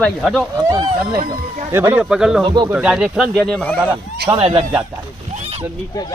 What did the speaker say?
भाई हटो, हमको करने दो। ए भैया पकड़ लो, लोगों को डायरेक्शन देने में हमारा समय लग जाता है। तो नीचे।